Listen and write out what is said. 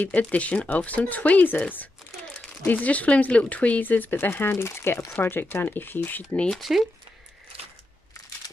The addition of some tweezers. These are just flimsy little tweezers, but they're handy to get a project done if you should need to.